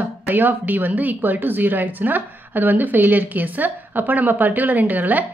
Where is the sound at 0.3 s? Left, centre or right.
Right.